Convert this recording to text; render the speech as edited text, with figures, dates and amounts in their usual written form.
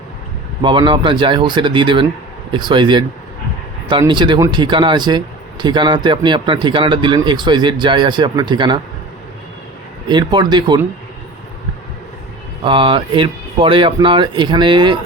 বাবার নাম আপনার যাই হোক সেটা দিয়ে দেবেন, XYZ। তার নিচে দেখুন ঠিকানা আছে, ঠিকানাতে আপনি আপনার ঠিকানাটা দিলেন, XYZ যাই আছে আপনার ঠিকানা। এরপর দেখুন, এরপরে আপনার এখানে।